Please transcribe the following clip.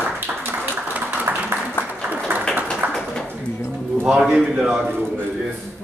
Հարգելի լրագրողներ, ես